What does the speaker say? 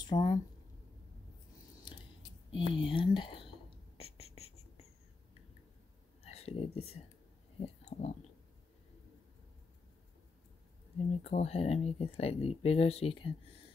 Storm. And actually this, yeah, hold on. Let me go ahead and make it slightly bigger so you can.